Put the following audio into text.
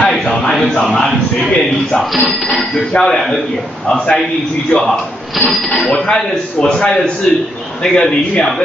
爱找哪里就找哪里，随便你找，就挑两个点，然后塞进去就好了。我猜的是那个0秒跟。